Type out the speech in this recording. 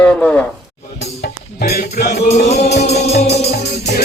Jai Prabhu.